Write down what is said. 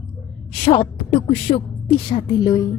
সবটুকু শক্তি সাথে লয়ে।